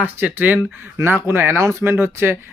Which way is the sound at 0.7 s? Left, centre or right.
Right.